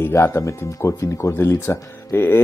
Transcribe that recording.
Η γάτα με την κόκκινη κορδελίτσα.